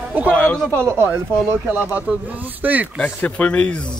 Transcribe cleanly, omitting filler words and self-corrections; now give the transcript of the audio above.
O Coronado não falou, ó, ele falou que ia lavar todos os veículos. É que você foi meio